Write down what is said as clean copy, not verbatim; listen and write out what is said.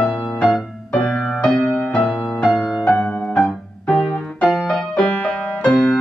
(no speech)